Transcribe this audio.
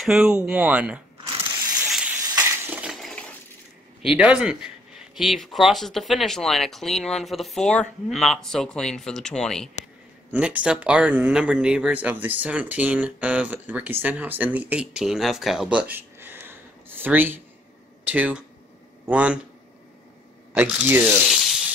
2, 1. He doesn't. He crosses the finish line. A clean run for the 4, not so clean for the 20. Next up are number neighbors of the 17 of Ricky Stenhouse and the 18 of Kyle Busch. 3, 2, 1, a go.